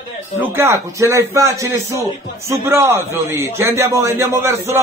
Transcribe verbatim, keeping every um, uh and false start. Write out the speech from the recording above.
Lukaku, ce l'hai facile su, su Brozovic, andiamo, andiamo verso la